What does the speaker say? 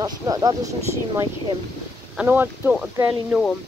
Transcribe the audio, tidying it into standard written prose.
That doesn't seem like him. I know I barely know him.